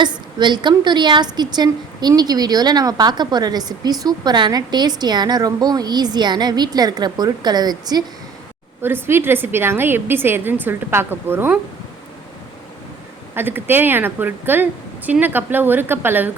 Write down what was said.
Welcome to Riyas kitchen. இன்றைக்கி வீடியோவில் நம்ம பார்க்க போகிற ரெசிபி சூப்பரான டேஸ்டியான ரொம்பவும் ஈஸியான வீட்டில் இருக்கிற பொருட்களை வச்சு ஒரு ஸ்வீட் ரெசிபி தாங்க. எப்படி செய்கிறதுன்னு சொல்லிட்டு பார்க்க போகிறோம். அதுக்கு தேவையான பொருட்கள்: சின்ன கப்பில் ஒரு கப் அளவுக்கு.